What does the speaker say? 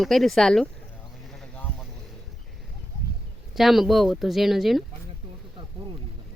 કર્યું ચાલુ. જામ બહુ હતું ઝીણું ઝીણું.